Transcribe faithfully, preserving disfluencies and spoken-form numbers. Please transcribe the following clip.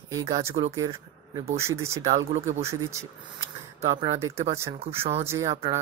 এই গাছগুলোকে বসিয়ে দিচ্ছি, ডালগুলোকে বসিয়ে দিচ্ছি। তো আপনারা দেখতে পাচ্ছেন খুব সহজেই আপনারা।